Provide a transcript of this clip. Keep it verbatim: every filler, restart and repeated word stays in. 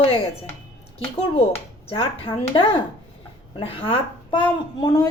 হয়ে গেছে। কি করব, যা ঠান্ডা, মানে হাত পা মনে হয়।